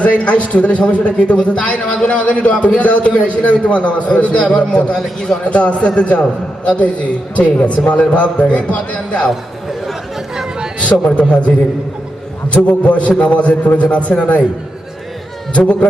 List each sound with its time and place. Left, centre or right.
0.0 s a man's voice: left
10.8 s a man's voice: left
15.5 s a man's voice: left